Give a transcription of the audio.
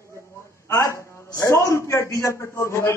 आज 100 रुपया diesel petrol हो गई।